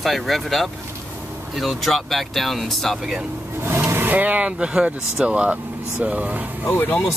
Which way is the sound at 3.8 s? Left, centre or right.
Right.